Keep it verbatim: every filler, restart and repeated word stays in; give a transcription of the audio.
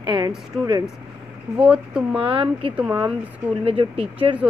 and students. वो तमाम की तमाम स्कूल में जो टीचर्स।